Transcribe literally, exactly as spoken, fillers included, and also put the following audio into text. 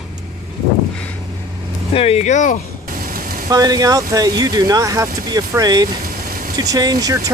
There you go. Finding out that you do not have to be afraid to change your